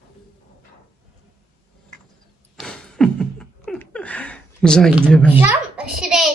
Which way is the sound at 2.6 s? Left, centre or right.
Centre.